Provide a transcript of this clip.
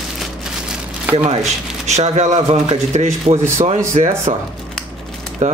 O que mais? Chave alavanca de 3 posições, essa, ó. Tá?